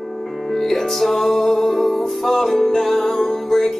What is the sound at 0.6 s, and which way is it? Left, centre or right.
Music, centre.